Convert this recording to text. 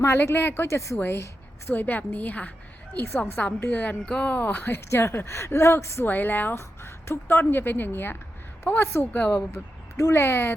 มาแรกๆก็จะสวยสวยแบบนี้ค่ะ อีก2-3เดือนก็ จะเลิกสวยแล้ว ทุกต้นจะเป็นอย่างเงี้ย เพราะว่าสุก ดูแล